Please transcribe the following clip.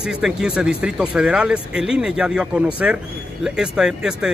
Existen 15 distritos federales. El INE ya dio a conocer este